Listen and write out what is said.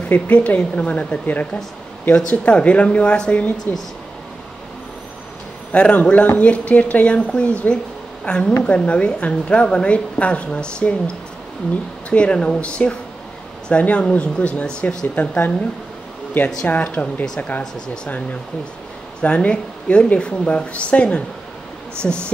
Fepetra entina manatanteraka asa, dia tsy ho tavela amin'io asa io mihitsy izy. Ary raha mbola mieritreritra ihany koa izy hoe hanongana na hoe handrava na hoe hazona ny toerana ho sefo, izany hoe hanozongozona ny sefo izay tantaniny io, dia tsy haharitra amin'ny resaka asa izay sahaniny ihany koa izy. Izany hoe eo ilay fomba fisainana sy ny.